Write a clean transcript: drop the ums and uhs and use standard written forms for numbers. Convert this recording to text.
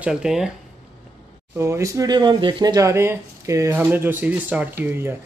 चलते हैं। तो इस वीडियो में हम देखने जा रहे हैं कि हमने जो सीरीज़ स्टार्ट की हुई है।